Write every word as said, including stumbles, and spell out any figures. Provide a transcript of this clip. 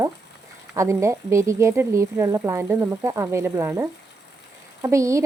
അതിന്റെ വെരിഗേറ്റഡ് ലീഫിലുള്ള പ്ലാന്റും നമുക്ക് അവൈലബിൾ ആണ്. അപ്പോൾ ഈ.